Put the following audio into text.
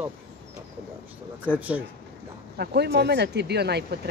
Dobro, tako da, što da kažem. Cecavi. Da. A koji moment je bio najpotresniji?